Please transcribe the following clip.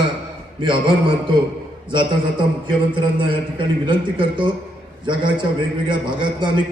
मी आभार मानतो. जाता जाता मुख्यमंत्र्यांना या ठिकाणी विनंती करतो, जगाच्या वेगवेगळ्या भागातनं आम्ही.